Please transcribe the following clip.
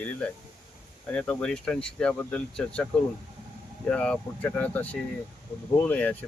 केलेलं आहे आणि आता वरिष्ठांशी त्याबद्दल चर्चा करून या पुढच्या काळात असे उद्भवू नये असे.